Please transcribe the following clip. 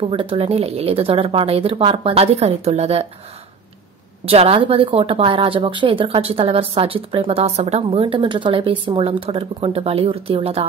விடுத்துள்ள நிலையில் இது தொடர்பான எதிர்பார்ப்பு அதிகரித்துள்ளது. ஜனாதிபதி கோட்டபாய ராஜபக்ஷ எதிர்க்கட்சித் தலைவர் சஜித் பிரேமதாசவிடம் மீண்டும் இன்று தொலைபேசி மூலம் தொடர்பு கொண்டு வலியுறுத்தியுள்ளதாக.